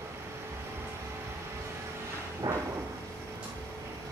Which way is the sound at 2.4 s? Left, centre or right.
Right.